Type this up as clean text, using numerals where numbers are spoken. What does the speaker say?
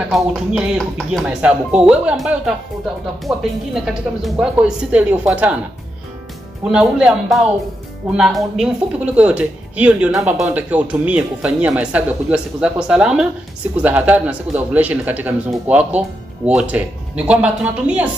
Atakaotumia yeye kupigia mahesabu. Kwa wewe ambaye utakuwa pengine katika mizunguko yako sita iliyofuatana, kuna ule ambao ni mfupi kuliko yote, hiyo ndio namba ambayo unatakiwa utumie kufanyia mahesabu ya kujua siku zako salama, siku za hatari na siku za ovulation katika mzunguko wako wote. Ni kwamba tunatumia.